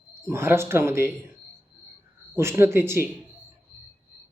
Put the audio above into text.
महाराष्ट्रामध्ये उष्णतेची.